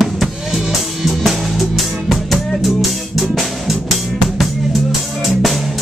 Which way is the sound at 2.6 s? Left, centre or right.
Centre.